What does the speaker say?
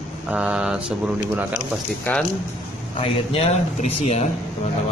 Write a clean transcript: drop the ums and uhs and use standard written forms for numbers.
Sebelum digunakan pastikan airnya terisi ya teman-teman.